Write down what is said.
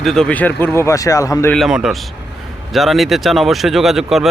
বিদ্যুৎ অফিসের পূর্ব পাশে আলহামদুলিল্লাহ মোটরস। যারা নিতে চান অবশ্যই যোগাযোগ করবেন।